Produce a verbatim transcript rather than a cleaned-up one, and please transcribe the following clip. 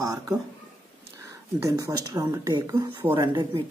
Park. Then first round take four hundred meter.